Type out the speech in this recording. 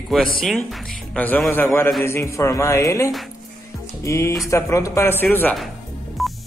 Ficou assim. Nós vamos agora desenformar ele e está pronto para ser usado.